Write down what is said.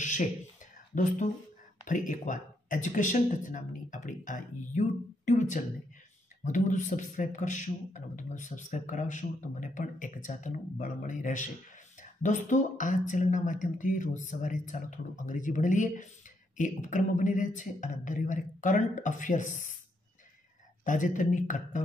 છે. દોસ્તો, ફરી એકવાર એજ્યુકેશન ટચ નામની આપણી આ યુટ્યુબ ચેનલને વધુ વધુ સબસ્ક્રાઈબ કરશો અને વધુ વધુ સબસ્ક્રાઈબ કરાવશો તો મને પણ એક જાતનું બળ મળી રહેશે. દોસ્તો, આ ચેનલના માધ્યમથી રોજ સવારે ચાલો થોડું અંગ્રેજી ભણી લઈએ એ ઉપક્રમ બની રહે છે અને દર રવિવારે કરંટ અફેર્સ, તાજેતરની ઘટના.